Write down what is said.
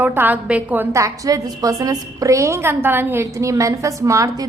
Out ಆಗಬೇಕು ಅಂತ. Actually, this person is praying ಅಂತ ನಾನು ಹೇಳ್ತೀನಿ. ಮ್ಯಾನಿಫೆಸ್ಟ್ ಮಾಡ್ತಿದ್ದಾರೆ.